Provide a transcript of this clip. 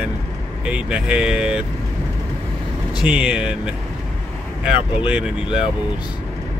8.5, 10 alkalinity levels.